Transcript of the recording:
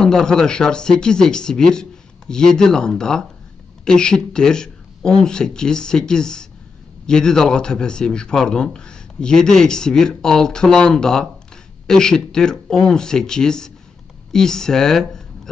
Arkadaşlar 8 eksi 1 7 lambda eşittir 18, 8 7 dalga tepesiymiş pardon. 7 eksi 1 6 lambda eşittir 18 ise.